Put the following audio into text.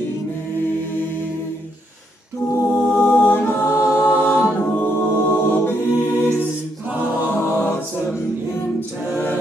Dona nobis pacem in.